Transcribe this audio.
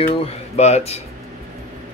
But.